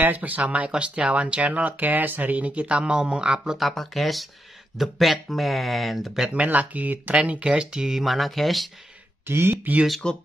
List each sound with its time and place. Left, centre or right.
0.0 s speech: right
1.7 s speech: right
3.7 s speech: centre
6.3 s speech: right
7.2 s speech: right
7.7 s speech: centre
8.0 s speech: centre
9.3 s speech: right
9.7 s speech: right
10.0 s speech: left